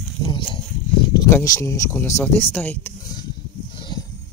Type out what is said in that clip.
Вот. Тут, конечно, немножко у нас воды стоит.